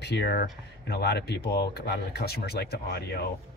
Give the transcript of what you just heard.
Here, and a lot of people, a lot of the customers like the audio.